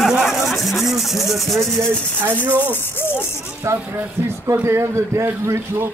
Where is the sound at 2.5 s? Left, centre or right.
Right.